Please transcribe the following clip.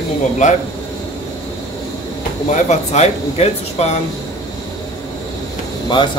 Wo man bleibt. Um einfach Zeit und Geld zu sparen, mache ich